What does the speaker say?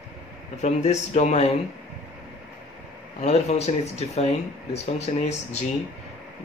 From this domain, another function is defined. This function is g.